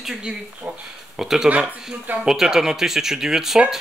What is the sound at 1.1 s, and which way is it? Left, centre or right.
Speech, centre.